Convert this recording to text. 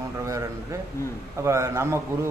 3 பேர் என்று. அப்போ நம்ம குரு.